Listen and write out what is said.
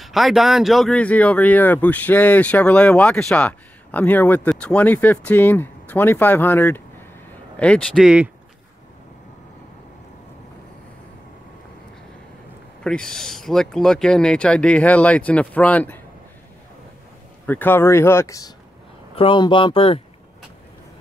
Hi Don, Joe Greasy over here at Boucher Chevrolet of Waukesha. I'm here with the 2015 2500 HD. Pretty slick looking HID headlights in the front, recovery hooks, chrome bumper.